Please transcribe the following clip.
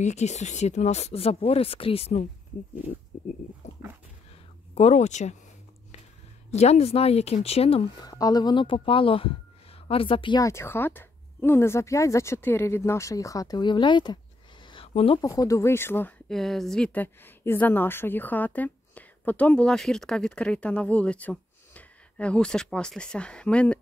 Який сусід? У нас забори скрізь, ну. Коротше, я не знаю, яким чином, але воно попало аж за 5 хат. Ну, не за 5, за 4 від нашої хати, уявляєте? Воно, походу, вийшло звідти із-за нашої хати. Потім була фіртка відкрита на вулицю. Гуси ж паслися. Ми